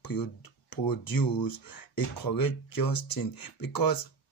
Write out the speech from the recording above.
produce a courageous thing, because.